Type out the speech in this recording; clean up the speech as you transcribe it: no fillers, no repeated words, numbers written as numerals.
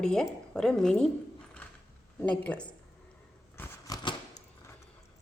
ஒரு mini necklace.